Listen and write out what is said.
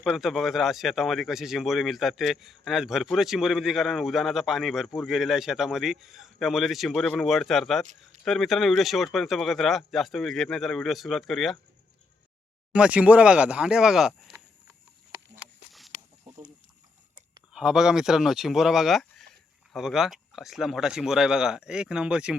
पर्यंत बघत राहा आज शेतामध्ये कसे चिंबोरे मिळतात ते. आणि आज भरपूरच चिंबोरे मिळते, कारण उदानाचं पाणी भरपूर गेलेलं आहे शेतामध्ये, त्यामुळे ते चिंबोरे पण वर चढतात. तर मित्रांनो, व्हिडिओ शेवटपर्यंत बघत राहा, जास्त वेळ घेत नाही, चला व्हिडिओ सुरुवात करूया. मग चिंबोरा बघा, धांड्या बघा. हा बघा मित्रांनो, चिंबोरा बघा. हा बघा कसला मोठा चिंबोरा आहे बघा, एक नंबर.